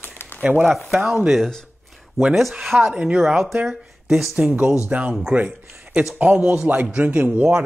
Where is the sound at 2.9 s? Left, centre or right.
Right.